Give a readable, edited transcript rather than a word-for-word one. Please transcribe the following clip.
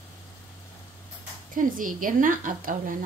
ከምዚ ጌርና ኣብ ጣውላና።